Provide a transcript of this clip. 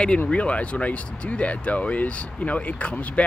I didn't realize when I used to do that, though, is, you know, it comes back.